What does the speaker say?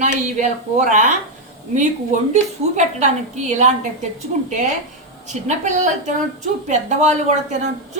ఈవేళ కూర మీకు వండి చూపెట్టడానికి ఇలాంటివి తెచ్చుకుంటే చిన్నపిల్లలు తినొచ్చు, పెద్దవాళ్ళు కూడా తినొచ్చు.